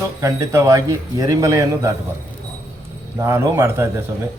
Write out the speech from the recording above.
ಖಂಡಿತವಾಗಿ ಎರಿಮಲೆಯನ್ನು ದಾಟಬಾರ್ದು. ನಾನು ಮಾಡ್ತಾಯಿದ್ದೆ ಸ್ವಾಮಿ.